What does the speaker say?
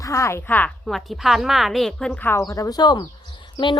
ท้ายค่ะงวดที่ผ่านมาเลขเพิ่นเข้าค่ะท่านผู้ชม เมน